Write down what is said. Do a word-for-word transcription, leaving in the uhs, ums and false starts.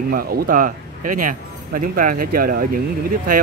Mà ủ tờ thế cả nhà. Nên chúng ta sẽ chờ đợi những những tiếp theo.